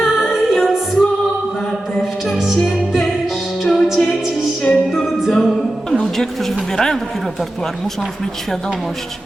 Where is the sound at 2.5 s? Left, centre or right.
Centre.